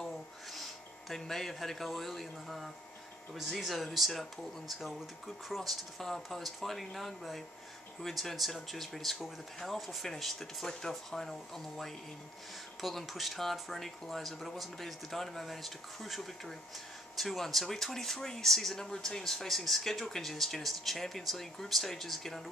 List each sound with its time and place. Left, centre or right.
0.5 s a man's voice: centre